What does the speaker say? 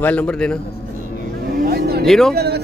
Mobile number देना। 0।